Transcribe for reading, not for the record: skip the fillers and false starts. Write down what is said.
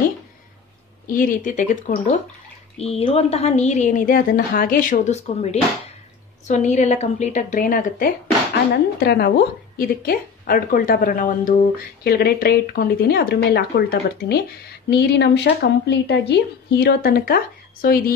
ಈ ರೀತಿ ತೆಗೆದುಕೊಂಡು ಈ ಇರುವಂತಹ ನೀರು ಏನಿದೆ ಅದನ್ನು ಹಾಗೆ ಶೋಧಿಸ್ಕೊಂಬಿಡಿ. ಸೊ ನೀರೆಲ್ಲ ಕಂಪ್ಲೀಟಾಗಿ ಡ್ರೈನ್ ಆಗುತ್ತೆ. ಆ ನಂತರ ನಾವು ಇದಕ್ಕೆ ಹರಡ್ಕೊಳ್ತಾ ಬರೋಣ. ಒಂದು ಕೆಳಗಡೆ ಟ್ರೇ ಇಟ್ಕೊಂಡಿದ್ದೀನಿ, ಅದ್ರ ಮೇಲೆ ಹಾಕ್ಕೊಳ್ತಾ ಬರ್ತೀನಿ. ನೀರಿನ ಅಂಶ ಕಂಪ್ಲೀಟಾಗಿ ಹೀರೋ ತನಕ. ಸೊ ಇದು.